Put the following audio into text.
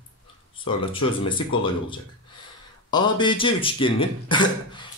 Sonra çözmesi kolay olacak. ABC üçgeninin